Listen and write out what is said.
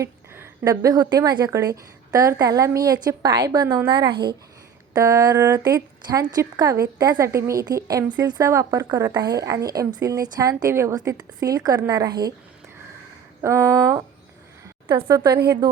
डबे होते माझ्याकडे, तर त्याला मी याचे पाय बनवणार आहे. तर ते छान चिपकावेत त्यासाठी मी इथे एमसीलचा वापर करत आहे आणि एमसीलने छान ते व्यवस्थित सील करणार आहे. तसं तर हे.